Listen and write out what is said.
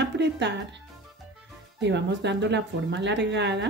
Apretar, le vamos dando la forma alargada.